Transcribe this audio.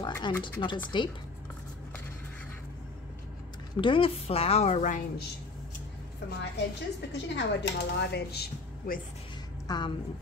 And not as deep. I'm doing a flower arrange for my edges because you know how I do my live edge with